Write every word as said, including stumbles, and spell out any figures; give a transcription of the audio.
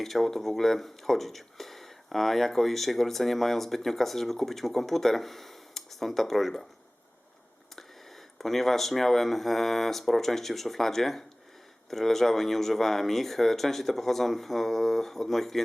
Chciało to w ogóle chodzić. A jako iż jego rodzice nie mają zbytnio kasy, żeby kupić mu komputer, stąd ta prośba. Ponieważ miałem e, sporo części w szufladzie, które leżały i nie używałem ich. E, Części te pochodzą e, od moich klientów.